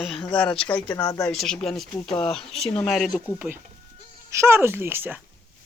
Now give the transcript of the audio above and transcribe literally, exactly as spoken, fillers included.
Зараз чекайте, нагадаюся, щоб я не сплутала всі номери докупи. Що розлігся?